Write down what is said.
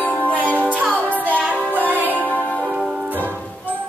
And talks that way.